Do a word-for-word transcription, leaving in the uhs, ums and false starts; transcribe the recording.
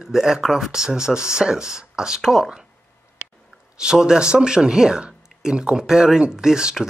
The aircraft sensors sense a stall. So the assumption here in comparing this to